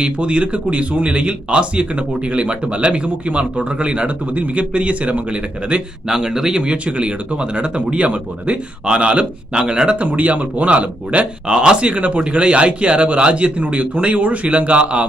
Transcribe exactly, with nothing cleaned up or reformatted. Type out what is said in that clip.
இப்போது இருக்கக்கூடிய சூழ்நிலையில் ஆசிய கிண்ண போட்டிகளை மட்டுமல்ல, மிக முக்கியமான தொடர்களை நடத்துவதில் மிகப்பெரிய சிரமங்கள் இருக்கிறது. நாங்கள் நிறைய முயற்சிகளை எடுத்தோம், அது நடத்த முடியாமல் போனது. ஆனாலும் நாங்கள் நடத்த முடியாமல் போனாலும் கூட ஆசிய கிண்ண போட்டிகளை ஐக்கிய அரபு ராஜ்யத்தினுடைய துணையோடு ஸ்ரீலங்கா.